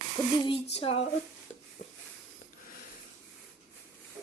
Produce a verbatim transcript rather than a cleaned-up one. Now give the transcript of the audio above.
Подивіться.